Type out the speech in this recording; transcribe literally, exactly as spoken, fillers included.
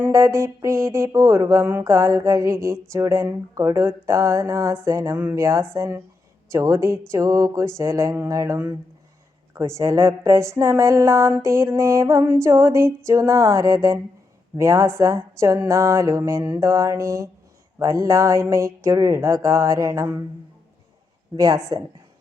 കണ്ടതിപ്രീതിപൂർവം കാൽ കഴുകിച്ചുടൻ കൊടുത്താനാസനം വ്യാസൻ ചോദിച്ചു കുശലങ്ങളും. കുശലപ്രശ്നമെല്ലാം തീർന്നേവം ചോദിച്ചു നാരദൻ, വ്യാസ ചൊന്നാലുമെന്താണീ വല്ലായ്മയ്ക്കുള്ള കാരണം? വ്യാസൻ.